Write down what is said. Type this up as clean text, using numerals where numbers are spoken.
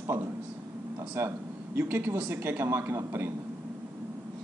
Padrões, tá certo? E o que que você quer que a máquina aprenda?